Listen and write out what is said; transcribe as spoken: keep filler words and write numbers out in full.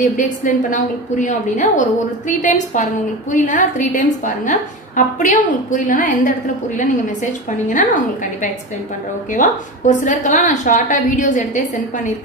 எப்படி எக்ஸ்பிளைன் பண்ணால் உங்களுக்கு புரியும் அப்படின்னா ஒரு ஒரு த்ரீ டைம்ஸ் பாருங்கள். உங்களுக்கு புரியலன்னா த்ரீ டைம்ஸ் பாருங்கள். அப்படியே உங்களுக்கு புரியலன்னா எந்த இடத்துல புரியல நீங்கள் மெசேஜ் பண்ணீங்கன்னா நான் உங்களுக்கு கண்டிப்பாக எக்ஸ்பிளைன் பண்ணுறேன். ஓகேவா? ஒரு சிலருக்கெல்லாம் நான் ஷார்ட்டாக வீடியோஸ் எடுத்தே சென்ட் பண்ணியிருக்கேன்.